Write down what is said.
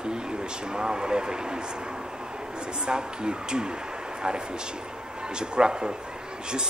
Hiroshima, whatever it is. C'est ça qui est dur à réfléchir. Et je crois que je